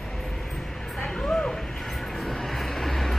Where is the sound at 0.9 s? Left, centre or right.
Centre.